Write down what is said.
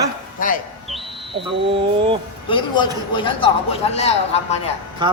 ใช่ โอ้โห ตัวนี้เป็นเวอร์ชัน2ของเวอร์ชันแรกเราทำมาเนี่ย